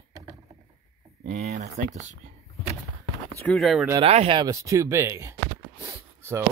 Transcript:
And I think the screwdriver that I have is too big. So